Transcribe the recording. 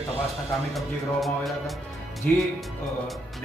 તપાસના કામે કબજે કરવામાં આવેલા હતા. જે.